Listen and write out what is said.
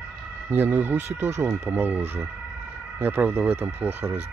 Не, ну и гуси тоже он помоложе. Я, правда, в этом плохо разбираюсь.